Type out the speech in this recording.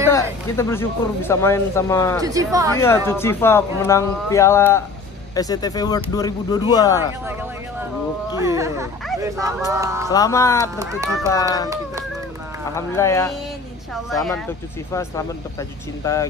Kita bersyukur bisa main sama Cut Syifa. Iya, Cut Syifa, pemenang Piala SCTV Award 2022. Gokil. Selamat untuk Cut Syifa. Alhamdulillah ya. Amin, insyaallah. Selamat untuk Cut Syifa, selamat untuk Tajuk Cinta.